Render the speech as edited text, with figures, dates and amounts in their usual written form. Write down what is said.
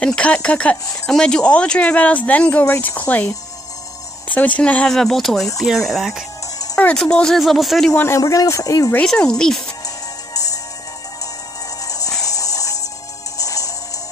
Then cut, cut, cut. I'm going to do all the trainer battles, then go right to Clay. So it's going to have a Baltoy. Be right back. Alright, so Baltoy is level 31, and we're going to go for a Razor Leaf.